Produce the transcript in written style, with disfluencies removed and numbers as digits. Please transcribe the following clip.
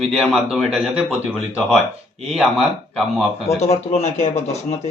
মিডিয়ার মাধ্যমে এটা যাতে প্রতিফলিত হয়, এই আমার কাম্য আপনাদের। গতবার তুলনায় কি এবার দর্শনার্থী?